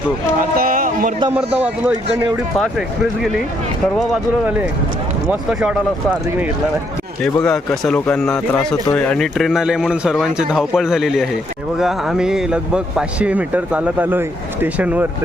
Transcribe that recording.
आता मरता मरता वाचलो. इकडनं एवढी फास्ट एक्सप्रेस गेली, सर्व बाजूला झाले. मस्त शॉट आला असता, हार्दिकने घेतला नाही. हे बघा कसं लोकांना त्रास होतोय आणि ट्रेन आले म्हणून सर्वांची धावपळ झालेली आहे. हे बघा, आम्ही लगभग 500 मीटर चालत आलोय स्टेशनवर.